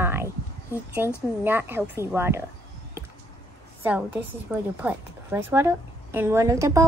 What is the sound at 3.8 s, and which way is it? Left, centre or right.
A woman's voice, centre.